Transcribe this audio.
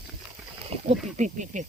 โอ้ ปีก ปีก ปีก ปีก